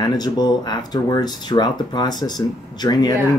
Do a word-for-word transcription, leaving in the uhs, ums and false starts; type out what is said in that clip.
Manageable afterwards throughout the process and during the Yeah. editing.